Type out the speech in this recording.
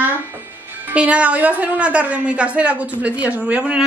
Y nada, hoy va a ser una tarde muy casera, cuchufletillas. Os voy a poner